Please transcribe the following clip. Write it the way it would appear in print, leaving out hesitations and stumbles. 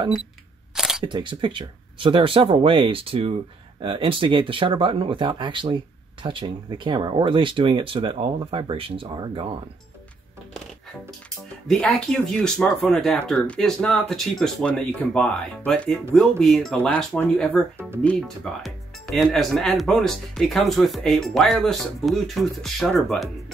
Button, it takes a picture. So there are several ways to instigate the shutter button without actually touching the camera, or at least doing it so that all the vibrations are gone. The Acuvue smartphone adapter is not the cheapest one that you can buy, but it will be the last one you ever need to buy. And as an added bonus, it comes with a wireless Bluetooth shutter button.